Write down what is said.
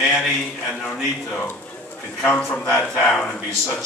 Manny and Nonito could come from that town and be such